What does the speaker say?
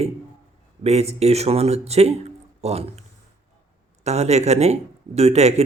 Base এ সমান হচ্ছে 1। তাহলে এখানে দুইটা একই।